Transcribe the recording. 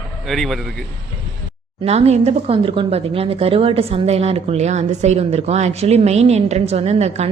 வேடிக்கை பார்த்துட்டு இருக்கு. நாங்கள் எந்த பக்கம் வந்திருக்கோம்னு பார்த்தீங்கன்னா, அந்த கருவாட்டு சந்தையெல்லாம் இருக்கும் இல்லையா, அந்த சைடு வந்திருக்கோம். Actually main entrance வந்து அந்த.